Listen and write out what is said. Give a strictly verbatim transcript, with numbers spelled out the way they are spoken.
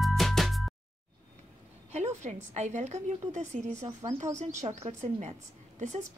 Hello friends, I welcome you to the series of one thousand shortcuts in maths. This is